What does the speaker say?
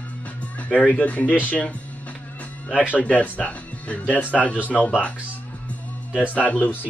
Very good condition. Actually dead stock. They're dead stock, just no box. Dead stock Lucy.